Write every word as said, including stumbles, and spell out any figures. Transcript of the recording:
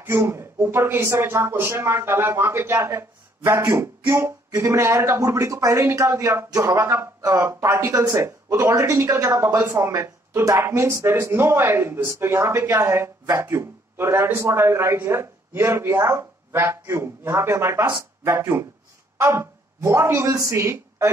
Vacuum है। ऊपर के हिस्से में जहां क्वेश्चन मार्क डाला है वहां पे क्या है? वैक्यूम। क्यों? क्योंकि मैंने एयर का बुड़बुड़ी तो पहले ही निकाल दिया, जो हवा का पार्टिकल्स है वो तो ऑलरेडी निकल गया था बबल फॉर्म में, तो that means there is no air in this. तो यहां पे क्या है? वैक्यूम। तो that is what I will write here. Here we have vacuum, यहां पे हमारे पास वैक्यूम है। अब what you will see.